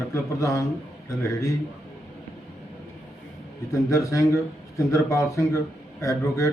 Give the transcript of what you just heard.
Circle Pradhan Lalheri, Jatinder Singh, Jatinderpal Singh advocate.